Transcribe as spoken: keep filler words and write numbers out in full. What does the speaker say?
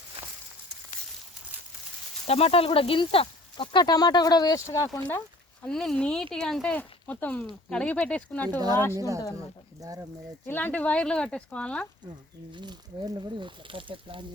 టమాటాలు కూడా గింత ఒక్క టమాటా కూడా వేస్ట్ కాకుండా అన్ని నీట్గా, అంటే మొత్తం కడిగి పెట్టేసుకున్నట్టు వాష్ ఉంటుంది అనమాట. దారం మీద. ఇలాంటి వైర్లు కట్టేసుకోవాలా? ఆ, ఈ వైర్లు కూడా ఇట్లా కట్టే ప్లాన్.